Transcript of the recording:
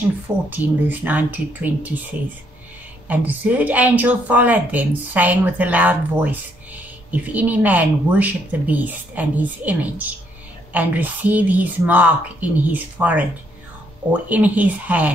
14 verse 9 to 20 says, "And the third angel followed them, saying with a loud voice, If any man worship the beast and his image, and receive his mark in his forehead or in his hand,